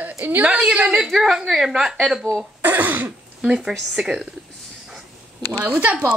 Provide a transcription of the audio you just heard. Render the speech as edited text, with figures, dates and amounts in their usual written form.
And you look Not even if you're hungry, I'm not edible. Only for sickos. Why was that ball?